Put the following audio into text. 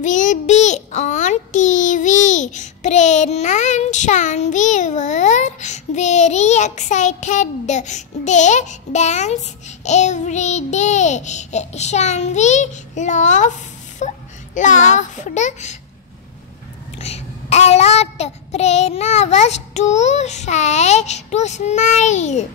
Will be on TV. Prerna and Shanvi were very excited. They dance every day. Shanvi laughed a lot. Prerna was too shy to smile.